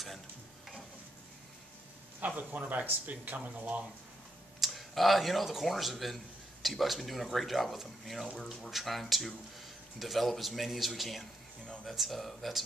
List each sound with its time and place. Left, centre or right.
2.1 s speech: right
4.6 s speech: centre
11.6 s speech: centre
11.9 s speech: centre